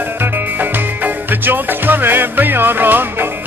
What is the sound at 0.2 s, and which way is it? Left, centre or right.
Music, right.